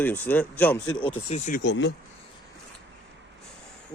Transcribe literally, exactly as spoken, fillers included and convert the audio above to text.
Size cam sil, otosil silikonlu.